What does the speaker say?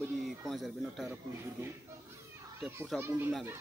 Waɗi concert ɓe notta rappeur Ɓurdow te pourtant Ɓundunaɓe.